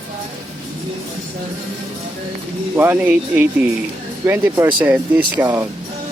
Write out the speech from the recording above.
1880, 20% discount.